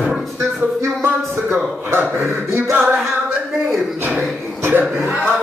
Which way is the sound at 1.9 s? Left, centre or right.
Right.